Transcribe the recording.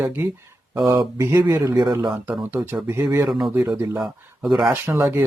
Behaviour ಇಲ್ಲಿ ಇರಲ್ಲ ಅಂತ ಅನ್ನುವಂಥ ವಿಚಾರ. ಬಿಹೇವಿಯರ್ ಅನ್ನೋದು ಇರೋದಿಲ್ಲ, ಅದು ರ್ಯಾಷನಲ್ ಆಗಿ.